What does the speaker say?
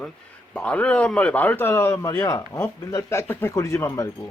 말을 하란 말이야. 말을 따라하란 말이야. 어? 맨날 빽빽빽 거리지만 말고.